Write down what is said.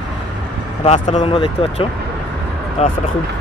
রাস্তাটা তোমরা দেখতে পাচ্ছ, রাস্তাটা খুব।